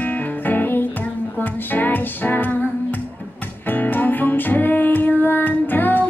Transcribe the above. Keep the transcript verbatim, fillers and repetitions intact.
被阳光晒伤，狂风吹乱头。